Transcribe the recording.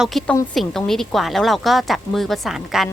คิดตรงสิ่งตรงนี้ดีกว่า แล้วเราก็จับมือประสานกัน